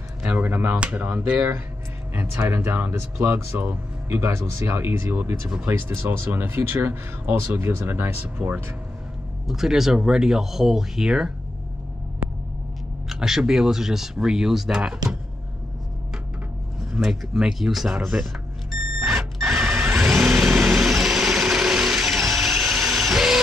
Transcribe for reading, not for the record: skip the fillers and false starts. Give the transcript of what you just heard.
And we're gonna mount it on there and tighten down on this plug, so you guys will see how easy it will be to replace this also in the future. Also gives it a nice support. Looks like there's already a hole here. I should be able to just reuse that, make use out of it.